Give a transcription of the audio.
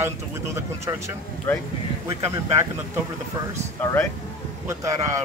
Until we do the construction. Right. We're coming back on October the 1st. All right. With that.